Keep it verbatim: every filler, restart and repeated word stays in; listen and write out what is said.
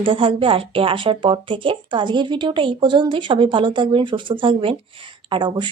থাকবে আসার পর থেকে। তো আজকের ভিডিওটা এই পর্যন্তই। সবাই ভালো থাকবেন, সুস্থ থাকবেন, আর অবশ্যই।